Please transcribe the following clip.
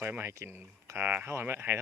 ค่อยมาให้กิน ถ้าเฮาให้